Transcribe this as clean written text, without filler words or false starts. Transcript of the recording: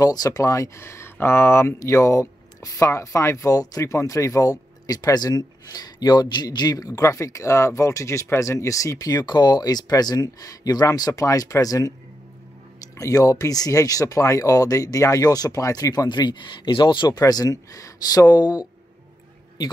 Volt supply, your 5 volt, 3.3 volt is present, your G graphic voltage is present, your CPU core is present, your RAM supply is present, your PCH supply or the IO supply 3.3 is also present. So you